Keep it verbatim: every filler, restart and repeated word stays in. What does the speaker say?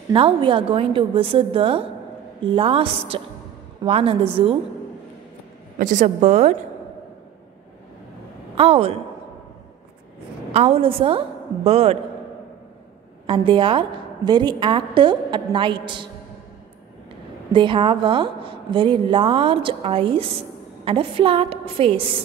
Now we are going to visit the last one in the zoo, which is a bird, owl. Owl is a bird and they are very active at night. They have a very large eyes and a flat face.